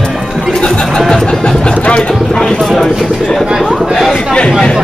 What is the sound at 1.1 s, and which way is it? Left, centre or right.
Vehicle, left.